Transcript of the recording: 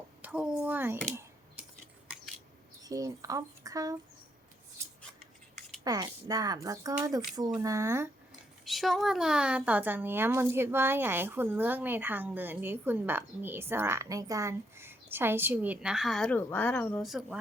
ถ้วย Queen of Cups แปดดาบแล้วก็ The Fool นะ ช่วงเวลาต่อจากนี้มนคิดว่าอยากให้คุณเลือกในทางเดินที่คุณแบบมีอิสระในการใช้ชีวิตนะคะ หรือว่าเรารู้สึกว่า